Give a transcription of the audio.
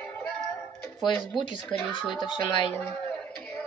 В Фейсбуке, скорее всего, это все найдено.